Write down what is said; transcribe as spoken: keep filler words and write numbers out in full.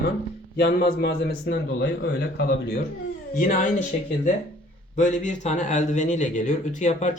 Yanmaz malzemesinden dolayı öyle kalabiliyor. Yine aynı şekilde böyle bir tane eldiveniyle geliyor. Ütü yaparken